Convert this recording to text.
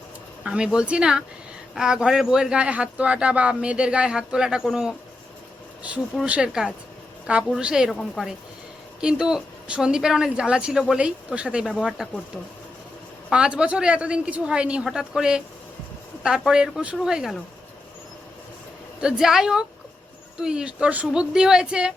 আমি বলছি না ঘরের বউয়ের গায়ে হাত তোলাটা বা মেয়েদের গায়ে হাত তোলাটা কোনো সুপুরুষের কাজ, কাপুরুষে এরকম করে। কিন্তু সন্দীপের অনেক জ্বালা ছিল বলেই তোর সাথে এই ব্যবহারটা করতো। 5 বছরে এতদিন কিছু হয়নি, হঠাৎ করে তারপরে এরকম শুরু হয়ে গেল। তো যাই হোক, তোর সুবুদ্ধি হয়েছে।